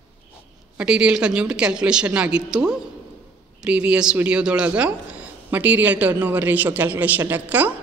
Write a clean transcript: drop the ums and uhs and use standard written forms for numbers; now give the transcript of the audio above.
Material consumed calculation ಆಗಿತ್ತು previous ವಿಡಿಯೋದೊಳಗೆ. Material turn over ratio ಕ್ಯಾಲ್ಕುಲೇಷನಕ್ಕೆ.